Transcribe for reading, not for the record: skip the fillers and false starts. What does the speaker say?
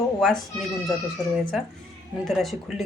वास निघून जातो सर्व याचा. नंतर अशी खुल्ली.